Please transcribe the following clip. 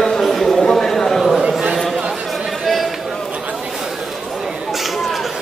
선수 5번 매트 앞으로.